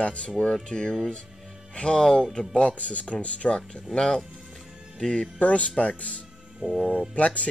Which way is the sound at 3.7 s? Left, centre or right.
Left.